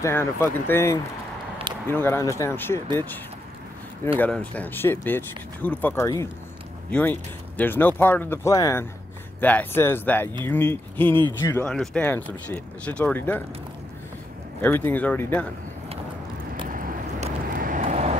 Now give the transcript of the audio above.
A fucking thing. You don't gotta understand shit, bitch. You don't gotta understand shit, bitch. Who the fuck are you? You ain't, there's no part of the plan that says that he needs you to understand some shit. The shit's already done. Everything is already done.